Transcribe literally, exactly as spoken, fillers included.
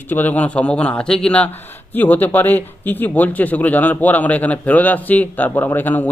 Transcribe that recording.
বৃষ্টিপাতের কোনো সম্ভাবনা আছে কি না, কী হতে পারে, কী কী বলছে, সেগুলো জানার পর আমরা এখানে ফেরত আসছি। তারপর আমরা এখানে।